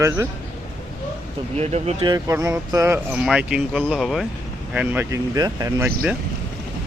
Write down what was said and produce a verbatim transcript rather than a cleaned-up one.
আসবে। তো বিআইডব্লিউটিআই কর্মকর্তা মাইকিং করলে হবে, হ্যান্ড মাইকিং দিয়ে, হ্যান্ড মাইক দিয়ে।